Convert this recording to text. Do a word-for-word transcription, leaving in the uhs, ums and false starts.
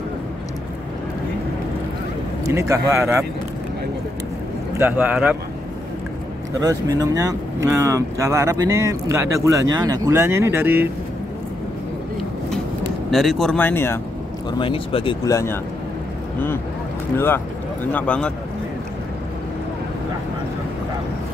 Ini kahwa Arab. Kahwa Arab. Terus minumnya, nah, kahwa Arab ini nggak ada gulanya. Nah, gulanya ini dari dari kurma ini ya. Kurma ini sebagai gulanya. Hmm, bismillah, enak banget.